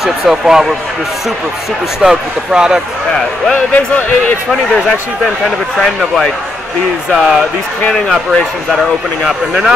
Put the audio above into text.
So far, we're super, super stoked with the product. Yeah, well, it's funny. There's actually been kind of a trend of like these canning operations that are opening up, and they're not.